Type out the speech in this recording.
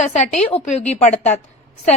साठी उपयोगी पडतात.